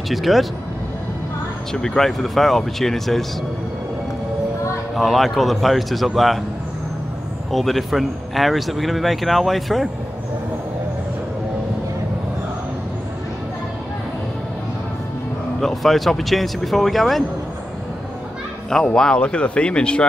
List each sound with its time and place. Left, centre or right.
0.1 s a man's voice: centre
1.7 s a man's voice: centre
4.9 s a man's voice: centre
7.5 s a man's voice: centre
15.6 s a man's voice: centre
18.7 s speech: centre